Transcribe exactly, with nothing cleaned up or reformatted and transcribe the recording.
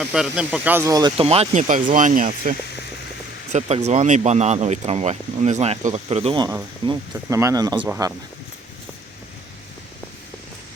Ми перед ним показували томатні так звані, а це, це так званий банановий трамвай. Ну, не знаю, хто так придумав, але, ну, так на мене назва гарна.